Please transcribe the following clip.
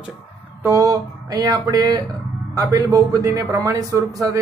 તો અહીંયા આપણે આપેલ બહુપદીને પ્રમાણિત સ્વરૂપ સાથે.